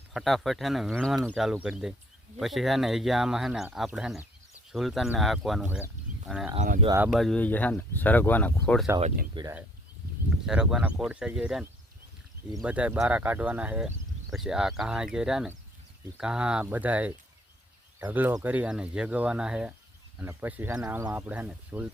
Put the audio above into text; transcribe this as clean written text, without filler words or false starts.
ફટાફટ હે ને વીણવાનું ચાલુ કરી દે. પછી હે ને એ જે આમાં હે ને આપણે હે ને સુલતાનને હાંકવાનું છે. અને આમાં જો આ બાજુ એ જે છે ને સરગવાના ખોડસા વચ્ચે પીડા છે. સરગવાના ખોડસા જે રહ્યા ને એ બધા બારા કાઢવાના છે. પછી આ કાં જે રહ્યા ને એ કાં બધાય ઢગલો કરી અને જેગવાના છે. અને પછી છે ને આમાં આપણે છે ને સુલતાન.